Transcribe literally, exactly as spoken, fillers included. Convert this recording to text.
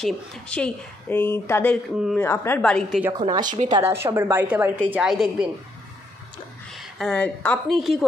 সেই তাদের আপনার বাড়িতে যখন আসবে, তারা সবার বাড়িতে বাড়িতে যায় দেখবেন। আপনি কী।